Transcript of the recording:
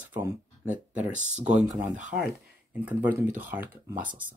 From that are going around the heart and convert them into heart muscle cells.